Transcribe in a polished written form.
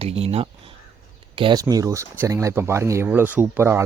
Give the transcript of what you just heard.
இருக்கீங்கன்னா காஷ்மீர் ரோஸ், சரிங்களா? இப்போ பாருங்கள் எவ்வளோ சூப்பராக.